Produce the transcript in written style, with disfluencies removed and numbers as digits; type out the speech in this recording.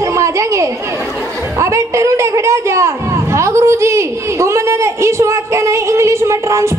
शर्मा जाएंगे। अबे टरूडे खड़ा जा। हाँ गुरुजी। तुमने इस वाक्य ने इंग्लिश में।